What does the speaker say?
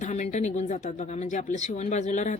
10 मिनटं निघून जातात बघा. म्हणजे आपलं शिवण बाजूला राहतं.